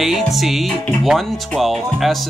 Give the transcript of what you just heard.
AT112S.